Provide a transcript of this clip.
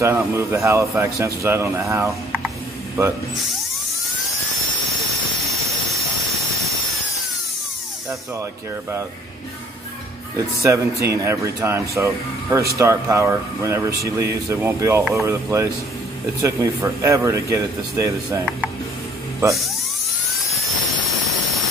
I don't move the Halifax sensors, I don't know how, but that's all I care about. It's 17 every time, so her start power, whenever she leaves, it won't be all over the place. It took me forever to get it to stay the same. But.